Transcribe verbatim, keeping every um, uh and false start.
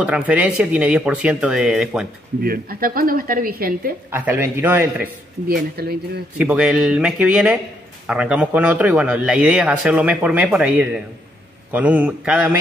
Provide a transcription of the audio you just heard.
Transferencia tiene diez por ciento de descuento. Bien. ¿Hasta cuándo va a estar vigente? Hasta el veintinueve del tres. Bien, hasta el veintinueve del tres. Sí, porque el mes que viene arrancamos con otro y bueno, la idea es hacerlo mes por mes para ir con un cada mes.